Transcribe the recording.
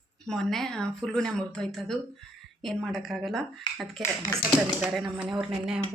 ಮೊನ್ನೆ ಫುಲ್ಲುನೇ ಮುರಿದೋಯ್ತದು, ಏನು ಮಾಡೋಕ್ಕಾಗಲ್ಲ. ಅದಕ್ಕೆ ಹೊಸ ತಂದಿದ್ದಾರೆ ನಮ್ಮ ಮನೆಯವ್ರು ನಿನ್ನೆ.